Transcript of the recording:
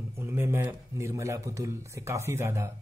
उनमें मैं निर्मला पुतुल से काफ़ी ज़्यादा।